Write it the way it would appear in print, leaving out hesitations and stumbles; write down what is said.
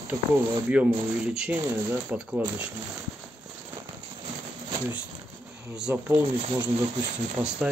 Такого объема увеличения, да, подкладочного. То есть заполнить можно, допустим, поставить.